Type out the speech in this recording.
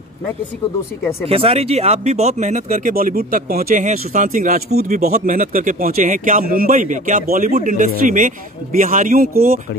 मैं किसी को दोषी कैसे? खेसारी जी, आप भी बहुत मेहनत करके बॉलीवुड तक पहुंचे हैं, सुशांत सिंह राजपूत भी बहुत मेहनत करके पहुंचे हैं। क्या मुंबई में, क्या बॉलीवुड इंडस्ट्री में बिहारियों को